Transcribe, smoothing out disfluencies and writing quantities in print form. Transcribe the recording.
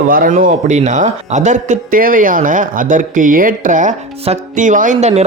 வரணும் அப்படின்னா அதற்கு தேவையான அதற்கு ஏற்ற சக்தி வாய்ந்த.